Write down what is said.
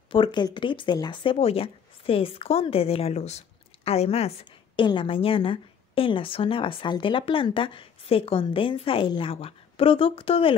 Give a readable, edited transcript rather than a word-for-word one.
Porque el trips de la cebolla se esconde de la luz. Además, en la mañana, en la zona basal de la planta, se condensa el agua, producto de